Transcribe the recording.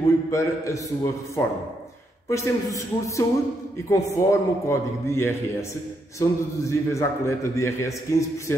Para a sua reforma. Depois temos o seguro de saúde e, conforme o código de IRS, são deduzíveis à coleta de IRS 15%